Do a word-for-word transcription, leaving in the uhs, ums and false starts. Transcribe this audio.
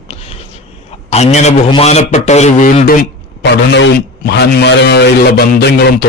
അങ്ങനെ ബഹുമാനപ്പെട്ടവർ വീണ്ടും പഠനവും മഹാന്മാരുമായുള്ള ബന്ധങ്ങളും.